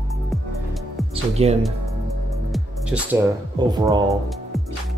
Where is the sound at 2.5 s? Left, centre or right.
Centre.